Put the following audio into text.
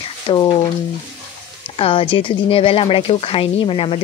তো যেহেতু দিনের বেলা আমরা কেউ খাইনি, মানে আমাদের।